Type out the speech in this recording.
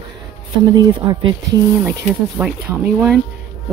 Some of these are 15. Like here's this white Tommy one.